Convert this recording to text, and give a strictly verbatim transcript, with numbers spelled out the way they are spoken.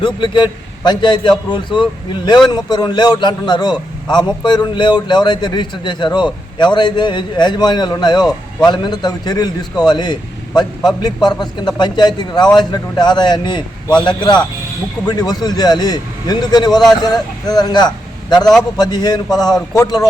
Duplicate panchayat approvals వీళ్ళు లేవని ముప్పై రెండు లేఅవుట్లు అంటున్నారు. ఆ ముప్పై రెండు లేఅవుట్లు ఎవరైతే రిజిస్టర్ చేశారో, ఎవరైతే యజ- యాజమాన్యాలు ఉన్నాయో వాళ్ళ మీద తగు చర్యలు తీసుకోవాలి. ప- పబ్లిక్ పర్పస్ కింద పంచాయతీకి రావాల్సినటువంటి ఆదాయాన్ని వాళ్ళ దగ్గర ముక్కుబిండి వసూలు చేయాలి. ఎందుకని ఉదాసీనంగా దాదాపు పదిహేను పదహారు కోట్ల.